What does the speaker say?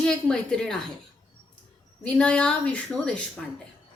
एक मैत्रीण आहे, विनया विष्णू देशपांडे.